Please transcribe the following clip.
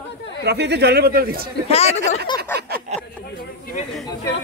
ট্রফিতে জলের বোতল দিচ্ছি। হ্যাঁ।